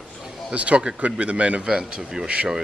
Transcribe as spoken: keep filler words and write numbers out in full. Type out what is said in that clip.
There's talk it could be the main event of your show.